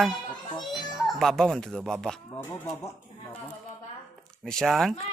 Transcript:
बाबा म्हणतो तो, बाबा. बाबा बाबा बाबा. निशांक.